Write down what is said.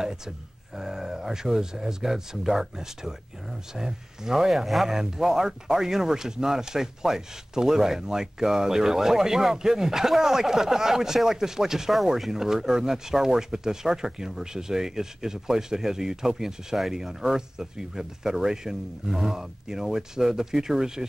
Our show has got some darkness to it, you know what I'm saying? Oh, yeah. And well, our universe is not a safe place to live in. Like, Like LA? Boy, you ain't kidding. Well, like I would say, like the Star Wars universe, or not Star Wars, but the Star Trek universe is a place that has a utopian society on Earth. You have the Federation. You know, it's the future is